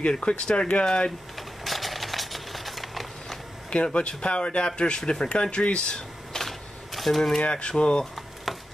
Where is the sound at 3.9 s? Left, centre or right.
Left.